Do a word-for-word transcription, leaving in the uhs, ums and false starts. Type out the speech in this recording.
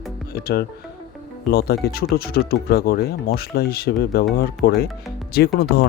এটার লতাকে ছোট ছোট টুকরা করে মশলা হিসেবে ব্যবহার করে যে কোনো ধরনের।